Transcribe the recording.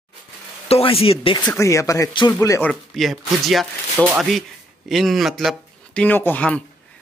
तो गाइस ये देख सकते हैं यहाँ पर है चुलबुले और ये है भुजिया। तो अभी इन मतलब तीनों को हम।